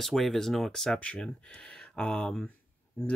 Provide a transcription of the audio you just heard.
This wave is no exception.